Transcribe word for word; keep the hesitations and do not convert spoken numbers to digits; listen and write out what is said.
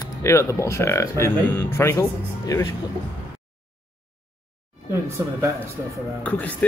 Here at the Bottle Share in Triangle, here in Chicago. Doing some of the better stuff around. Cookie stick.